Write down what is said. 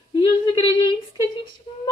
E os ingredientes que a gente